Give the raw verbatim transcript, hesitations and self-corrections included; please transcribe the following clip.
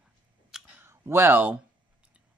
Well,